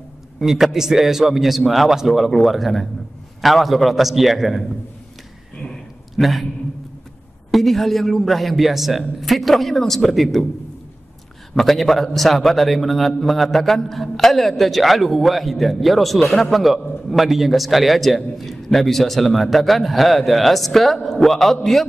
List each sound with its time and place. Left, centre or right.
0.4 s a man's voice: centre
5.6 s a sound: left
6.2 s a man's voice: centre
7.5 s a man's voice: centre
11.5 s a man's voice: centre